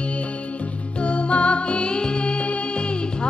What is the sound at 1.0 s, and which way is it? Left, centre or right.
Music, left.